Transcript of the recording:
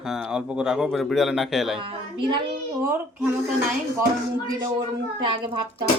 হ্যাঁ, অল্প করে রাখো, বিড়ালে না খেয়ে লাই। আর বিড়াল ওর ক্ষমতা নাই, গরম মুখ দিলে ওর মুখটা আগে ভাবতে হবে।